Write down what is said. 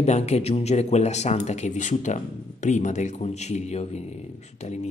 Anche aggiungere quella santa che è vissuta prima del concilio, vissuta all'inizio.